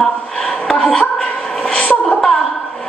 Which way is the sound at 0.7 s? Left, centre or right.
Left.